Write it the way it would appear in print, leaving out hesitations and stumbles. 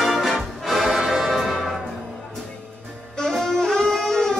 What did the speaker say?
(no speech)